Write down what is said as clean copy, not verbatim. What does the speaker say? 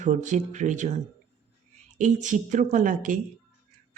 ধৈর্যের প্রয়োজন। এই চিত্রকলাকে।